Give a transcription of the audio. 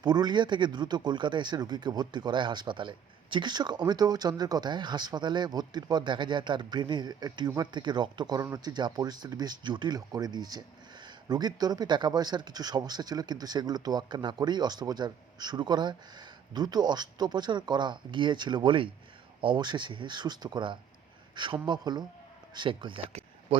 পুরুলিয়া থেকে দ্রুত কলকাতায় এসে রোগীকে ভর্তি করায় হাসপাতালে। চিকিৎসক অমিতাভ চন্দ্রের কথায়, হাসপাতালে ভর্তির পর দেখা যায় তার ব্রেনের টিউমার থেকে রক্তক্ষরণ হচ্ছে, যা পরিস্থিতি বেশ জটিল করে দিয়েছে। রোগীর তরফে টাকা পয়সার কিছু সমস্যা ছিল, কিন্তু সেগুলো তোয়াক্কা না করেই অস্ত্রোপচার শুরু করা হয়। দ্রুত অস্ত্রোপচার করা গিয়েছিল বলেই অবশেষে সুস্থ করা সম্ভব হলো শেখ গুলজারকে।